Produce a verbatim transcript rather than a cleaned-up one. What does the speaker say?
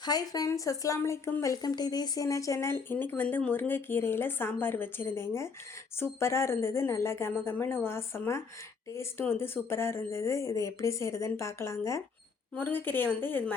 Hi friends, அஸ்ஸலாமு அலைக்கும். Welcome to தேசியனா channel. இன்றைக்கி வந்து முருங்கைக்கீரையில் சாம்பார் வச்சுருந்தேங்க. சூப்பராக இருந்தது. நல்லா கம கமன்னு வாசமாக டேஸ்ட்டும் வந்து சூப்பராக இருந்தது. இது எப்படி செய்கிறதுன்னு பார்க்கலாங்க. முருங்கைக்கீரையை வந்து இது மாதிரி.